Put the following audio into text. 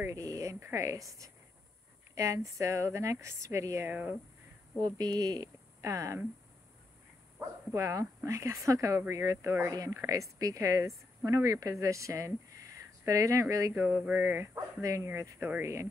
In Christ. And so the next video will be, well, I guess I'll go over your authority in Christ, because I went over your position, but I didn't really go over learn your authority in